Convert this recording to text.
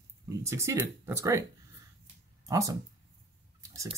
We succeeded. That's great. Awesome.